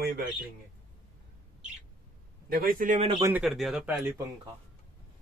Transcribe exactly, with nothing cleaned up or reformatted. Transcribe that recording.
वहीं बैठेंगे। देखो इसलिए मैंने बंद कर दिया था पहले पंखा।